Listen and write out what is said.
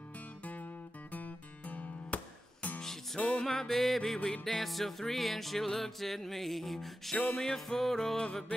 She told my baby we danced till 3 and she looked at me, showed me a photo of a